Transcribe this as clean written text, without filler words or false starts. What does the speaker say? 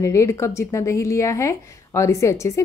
मैंने 1.5 कप जितना दही लिया है और इसे अच्छे से।